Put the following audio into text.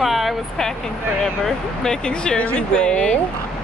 I was packing forever, making sure everything.